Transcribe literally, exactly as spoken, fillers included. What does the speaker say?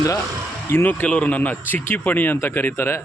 ಇನ್ನು ಕೆಲವರು ನನ್ನ ಚಿಕ್ಕಿ ಪಣಿ ಅಂತ ಕರೀತಾರೆ.